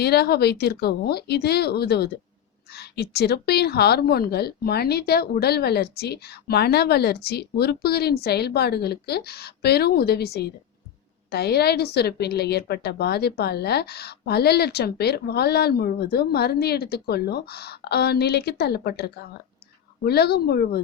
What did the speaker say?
சீராக வைத்திருக்கவும் இது உதவுது. இச்சுரப்பியின் ஹார்மோன்கள் மனித உடல் வளர்ச்சி, மன வளர்ச்சி, உறுப்புகளின் செயல்பாடுகளுக்கு பெரும் உதவி செய்யுது. தைராய்டு சுரப்பில் ஏற்பட்ட பாதிப்பால் பல லட்சம் பேர் வாழ்நாள் முழுவதும் மருந்து எடுத்துக்கொள்ளும் நிலைக்கு தள்ளப்பட்டிருக்காங்க. உலகம் முழுவதும்.